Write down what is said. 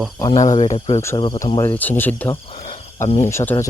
অন্যায়ভাবে এটা প্রয়োগ সর্বপ্রথম বলে দিচ্ছি নিষিদ্ধ। আমি সচরাচর।